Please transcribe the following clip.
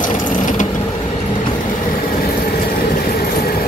(no speech)